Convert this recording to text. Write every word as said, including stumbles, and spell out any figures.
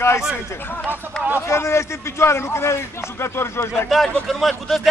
Ai sânge. Nu că nu ești în picioare, nu că nu ești jucător joci. Taci, bă, că numai cu de-astea.